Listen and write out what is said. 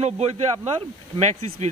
90-তে আপনার max speed.